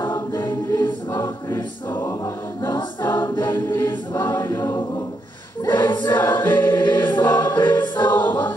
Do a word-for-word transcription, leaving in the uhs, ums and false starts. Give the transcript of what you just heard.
День Різдва Христова, настав день Різдва Його, день святий Різдва Христова.